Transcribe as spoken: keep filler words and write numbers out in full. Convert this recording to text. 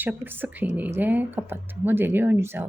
Yapıp sık iğne ile kapattım. Modeli ön yüze aldım.